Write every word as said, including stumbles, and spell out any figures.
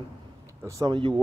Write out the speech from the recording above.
If some of you